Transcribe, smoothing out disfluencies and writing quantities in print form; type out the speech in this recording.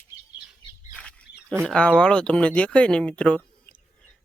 અને આ વાળો તમને દેખાય ને મિત્રો.